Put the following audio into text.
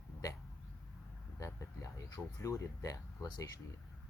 Д. Д петля. Якщо у флюрі Д класичний.